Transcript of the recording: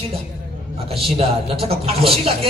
Akashinda, nataka kujua. Akashinda.